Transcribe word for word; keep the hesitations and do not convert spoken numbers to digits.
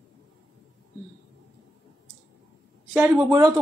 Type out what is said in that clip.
Ṣé rí gbogbo irọ́ tó.